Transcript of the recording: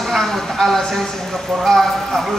Subhanahu wa ta'ala says in the Quran,